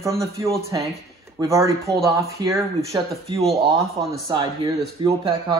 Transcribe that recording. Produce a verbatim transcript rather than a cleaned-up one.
From the fuel tank, we've already pulled off here. We've shut the fuel off on the side here, this fuel petcock.